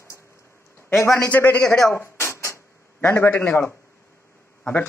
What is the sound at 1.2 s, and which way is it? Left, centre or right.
Speech, left.